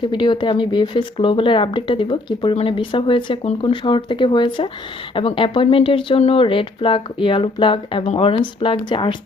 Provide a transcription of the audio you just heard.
ভিডিওতে আমি ভিএফএস গ্লোবালের আপডেটটা দিব, কি পরিমাণে ভিসা হয়েছে, কোন কোন শহর থেকে হয়েছে এবং অ্যাপয়েন্টমেন্টের জন্য red flag, yellow flag এবং অরেঞ্জ ফ্ল্যাগ যে।